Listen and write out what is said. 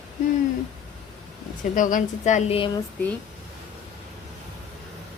अशी दोघांची चालली आहे मस्ती.